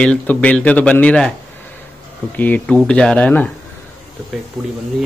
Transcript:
बेलते तो बन नहीं रहा है क्योंकि टूट जा रहा है ना। तो फिर पूड़ी बन रही है।